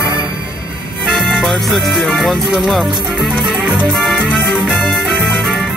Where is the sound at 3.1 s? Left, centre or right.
Centre.